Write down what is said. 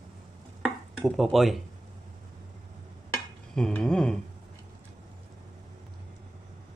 ปุ๊บไป